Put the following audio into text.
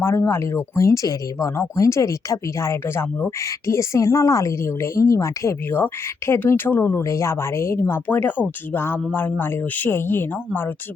မတို့ညီမလေးတို့ဂွင်းကျယ်တွေပေါ့နော်။ဂွင်းကျယ်တွေခတ်ပေးထားတဲ့အတွက်ကြောင့်မလို့ဒီအစင်လှလှလေးတွေကိုလည်းအင်္ကျီမှာထည့်ပြီးတော့ထည့်သွင်းချုပ်လို့လည်းရပါတယ်။ဒီမှာပွဲတအုပ်ကြီးပါမမတို့ညီမလေးတို့ရှယ်ကြီးနော်မမတို့ကြည့်။